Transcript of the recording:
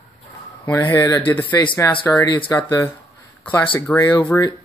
Went ahead, I did the face mask already. It's got the classic gray over it.